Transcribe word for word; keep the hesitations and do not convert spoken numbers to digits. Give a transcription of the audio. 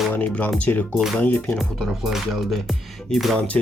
Olan İbrahim Çelikkol'dan yepyeni fotoğraflar geldi. İbrahim.